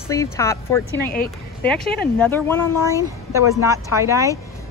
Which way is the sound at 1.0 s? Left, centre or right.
Left.